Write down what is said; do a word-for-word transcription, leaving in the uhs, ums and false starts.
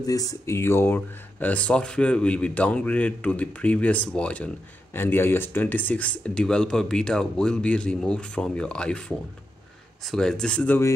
This your uh, software will be downgraded to the previous version and the i O S twenty-six developer beta will be removed from your iPhone. So guys, this is the way.